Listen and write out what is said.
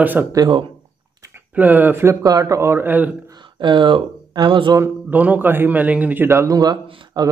कर सकते हो। फ्लिपकार्ट और अमेज़ोन दोनों का ही मैं लिंक नीचे डाल दूंगा। अगर।